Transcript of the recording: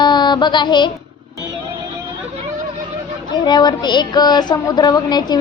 बघा, हे चेहऱ्यावरती एक समुद्र बघण्याची.